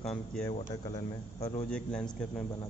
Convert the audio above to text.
काम किया है वाटर कलर में। हर रोज़ एक लैंडस्केप में बना।